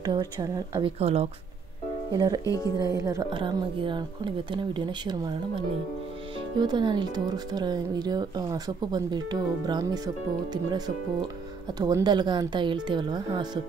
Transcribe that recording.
To our channel Avika vlogs. ಎಲ್ಲರೂ ಹೇಗಿದ್ರೆ, ಎಲ್ಲರೂ ಆರಾಮಾಗಿರ ಅಂದ್ಕೊಂಡು ಇವತ್ತಿನ ವಿಡಿಯೋನ ಶುರು ಮಾಡೋಣ ಬನ್ನಿ. ಇವತ್ತು ನಾನು ಇಲ್ಲಿ ತೋರಿಸ್ತಾರೋ ವಿಡಿಯೋ ಸೊಪ್ಪು ಬಂದುಬಿಟ್ಟು ಬ್ರಾಹ್ಮಿ ಸೊಪ್ಪು, ತಿಮ್ರೆ ಸೊಪ್ಪು ಅಥವಾ ಒಂದಲ್ಗ ಅಂತ ಹೇಳ್ತೀವಲ್ವ, ಆ ಸೊಪ್ಪು.